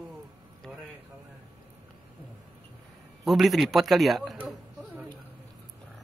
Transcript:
Gue beli tripod kali ya.